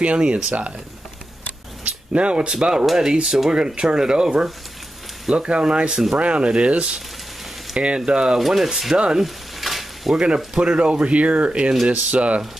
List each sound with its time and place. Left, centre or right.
0.0 s speech: right
2.1 s speech: right
8.4 s speech: centre
8.9 s speech: right
9.2 s frying: centre
10.1 s speech: right